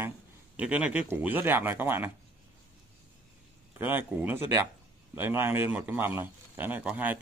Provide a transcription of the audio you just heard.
Như cái này cái củ rất đẹp này các bạn này. Cái này củ nó rất đẹp. Đây nó đang lên một cái mầm này. Cái này có hai.